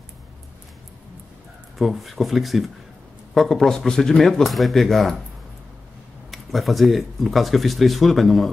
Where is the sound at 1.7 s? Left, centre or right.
Centre.